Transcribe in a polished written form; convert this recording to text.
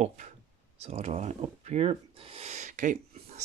Up. So I'll draw a line up here. Okay.